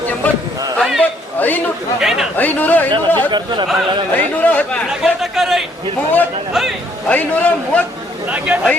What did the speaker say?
80, 90, 500, 500, 510, 510, 20, 30, 530.